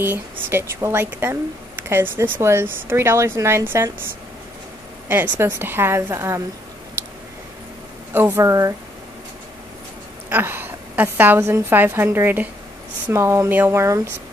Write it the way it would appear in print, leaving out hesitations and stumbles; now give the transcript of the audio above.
Stitch will like them, because this was $3.09, and it's supposed to have over 1,500 small mealworms.